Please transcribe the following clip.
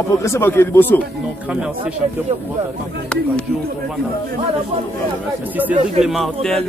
Progresser, bakende liboso. Non, grand merci champion pour votre temps, pour jour tovanda. Merci Cédric Le Martel.